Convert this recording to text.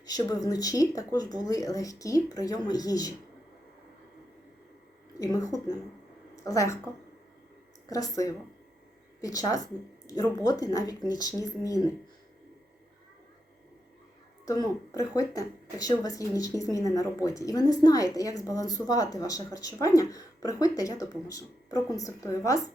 Щоб вночі також були легкі прийоми їжі. І ми худнемо легко, красиво, під час роботи навіть в нічні зміни. Тому приходьте, якщо у вас є нічні зміни на роботі, і ви не знаєте, як збалансувати ваше харчування, приходьте, я допоможу. Проконсультую вас.